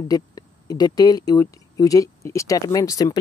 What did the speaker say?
Detail usage statement simple.